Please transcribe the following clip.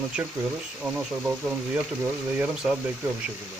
Çırpıyoruz. Ondan sonra balıklarımızı yatırıyoruz ve yarım saat bekliyor bu şekilde.